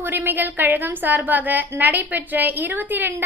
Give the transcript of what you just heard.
உரிமைகள் கழகம் சார்பாக நடைபெற்ற 22.